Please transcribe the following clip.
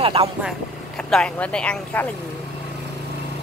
Là đông ha, khách đoàn lên đây ăn khá là nhiều.